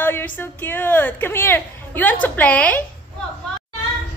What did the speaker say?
You're so cute. Come here. You want to play?